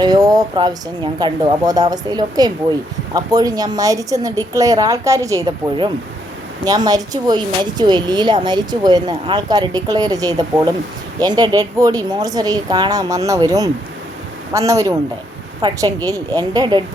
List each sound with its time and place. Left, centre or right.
0.0 s speech: centre